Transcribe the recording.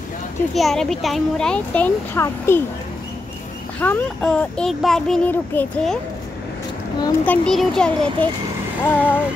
क्योंकि यार अभी टाइम हो रहा है 10:30। हम एक बार भी नहीं रुके थे, हम कंटिन्यू चल रहे थे।